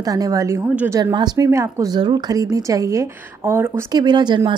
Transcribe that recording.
बताने वाली हूँ जो जन्माष्टमी में आपको ज़रूर खरीदनी चाहिए और उसके बिना जन्माष्टमी।